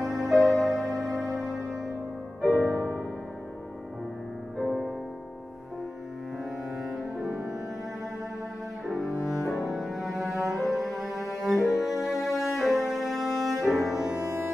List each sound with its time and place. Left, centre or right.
0.0 s music: centre
2.4 s music: left
4.6 s music: centre
8.8 s cello: centre
10.5 s music: centre